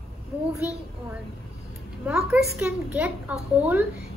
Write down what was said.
Moving on. MOCers can get a hole.